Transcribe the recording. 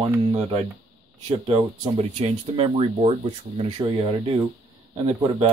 One that I shipped out, somebody changed the memory board, which we're going to show you how to do, and they put it back.